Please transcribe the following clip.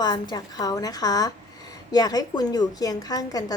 ความจากเขานะคะ อยากให้คุณอยู่เคียงข้างกันต